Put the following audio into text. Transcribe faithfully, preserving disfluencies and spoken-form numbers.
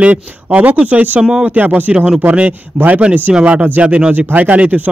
अबको चैतसम्म त्यहाँ बसिरहनु पर्ने भए पनि सीमाबाट ज्यादै नजिक भएकाले त्यो।